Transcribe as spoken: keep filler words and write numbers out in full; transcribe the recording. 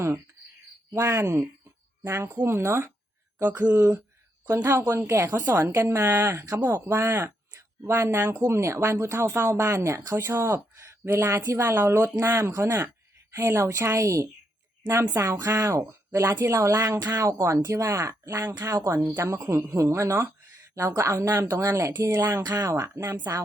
ว่าน นางคุ้มเนาะ ก็คือคนเฒ่าคนแก่เขาสอนกันมาเขาบอกว่า ว่านนางคุ้มเนี่ยว่านผู้เฒ่าเฝ้าบ้านเนี่ยเขาชอบ เวลาที่ว่าเราลดน้ำเขาน่ะ ให้เราใช้ น้ำซาวข้าว เวลาที่เราล่างข้าวก่อนที่ว่าล่างข้าวก่อนจะมาหุงหุงอะเนาะเราก็เอาน้ำตรงนั้นแหละที่ล่างข้าวอะน้ำซาว